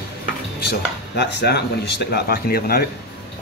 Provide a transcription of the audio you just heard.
So that's that. I'm going to just stick that back in the oven now.